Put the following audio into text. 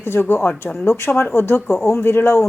উল্লেখযোগ্য অর্জন। লোকসভার অধ্যক্ষ ওম বিড়লা।